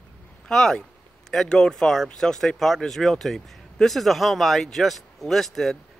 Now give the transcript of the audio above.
Hi, Ed Goldfarb, Sellstate Partners Realty. This is a home I just listed.